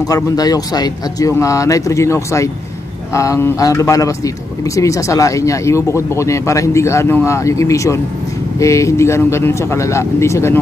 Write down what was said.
Carbon dioxide at yung nitrogen oxide ang lumalabas dito. Ibig sabihin, sasalain niya, ibubukod-bukod niya para hindi gaano yung emission, eh hindi gaano ganun siya kalala, hindi siya gaano.